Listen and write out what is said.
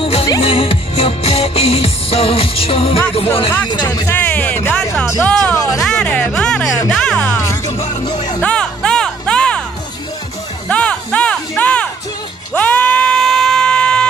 뭐지? 내 옆에 있어줘. 박수 박수 치면서 노래를 부르며 너, 너, 너! 너, 너, 너! 와!